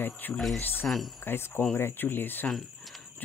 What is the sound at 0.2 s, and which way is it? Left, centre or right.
Speech, left.